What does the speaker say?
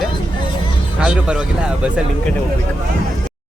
ಆದರೂ ಪರವಾಗಿಲ್ಲ, ಬಸ್ಸಲ್ಲಿ ನಿಂತ್ಕೊಂಡೆ ಹೋಗ್ಬೇಕು.